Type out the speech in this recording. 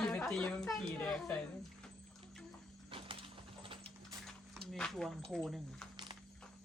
ไปตีมันขี่แดกใส่ มีช่วงคู่หนึ่ง